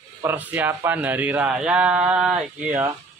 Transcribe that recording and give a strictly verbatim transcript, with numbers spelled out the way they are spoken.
Persiapan hari raya iki ya.